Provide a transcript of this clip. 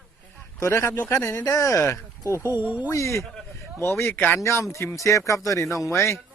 ตัวเด้อครับยกขั้นให้เด้อโอ้โห หมอมีการย่อมทิมเซฟครับตัวนี้น้องไหม